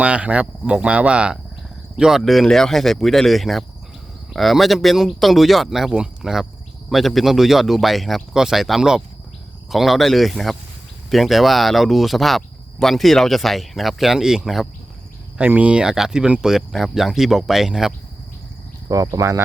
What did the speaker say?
มานะครับ บอกมาว่ายอดเดินแล้วให้ใส่ปุ๋ยได้เลยนะครับ ไม่จำเป็นต้องดูยอดนะครับผมนะครับ ไม่จำเป็นต้องดูยอดดูใบนะครับ ก็ใส่ตามรอบ ของเราได้เลยนะครับ เพียงแต่ว่าเราดูสภาพวันที่เราจะใส่นะครับแค่นั้นเองนะครับ ให้มีอากาศที่มันเปิดนะครับ อย่างที่บอกไปนะครับ ก็ประมาณนั้น